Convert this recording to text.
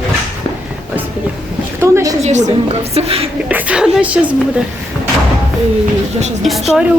Господи. Хто у нас зараз буде? Хто у нас зараз буде? Історію.